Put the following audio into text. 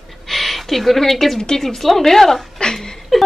كيقولوا ملي كتبكيك البصله مغيرة.